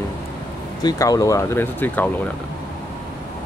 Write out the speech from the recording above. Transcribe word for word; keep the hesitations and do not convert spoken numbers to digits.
最高楼啊，这边是最高楼了的。